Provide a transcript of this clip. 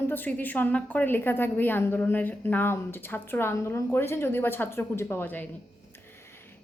স্মৃতি স্বর্ণাক্ষরে লেখা থাকবে এই আন্দোলনের নাম, যে ছাত্ররা আন্দোলন করেছেন, যদিও বা ছাত্র খুঁজে পাওয়া যায়নি।